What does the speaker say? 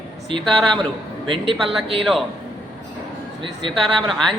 సీతారాములు వెండి పల్లకీలో శ్రీ సీతారాములు.